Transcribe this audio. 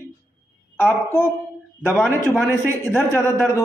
आपको दबाने चुभाने से इधर ज़्यादा दर्द हो।